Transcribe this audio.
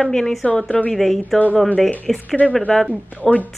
También hizo otro videíto donde es que de verdad hoy.